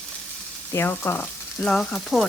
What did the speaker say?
เดี๋ยวก็รอข้าวโพด